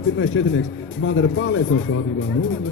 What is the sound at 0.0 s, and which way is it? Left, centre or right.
Speech, left.